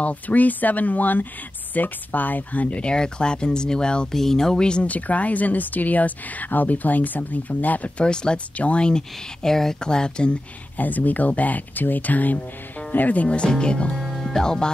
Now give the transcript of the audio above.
371-6500. Eric Clapton's new LP, No Reason to Cry, is in the studios. I'll be playing something from that, but first let's join Eric Clapton as we go back to a time when everything was a giggle. Bell.